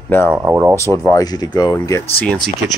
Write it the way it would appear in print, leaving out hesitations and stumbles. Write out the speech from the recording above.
Now, I would also advise you to go and get CNC Kitchen.